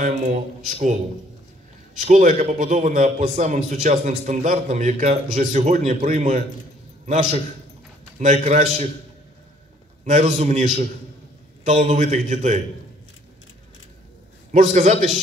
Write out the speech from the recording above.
Школу. Школа, яка побудована по самим сучасним стандартам, яка вже сьогодні прийме наших найкращих, найрозумніших, талановитих дітей. Можу сказати,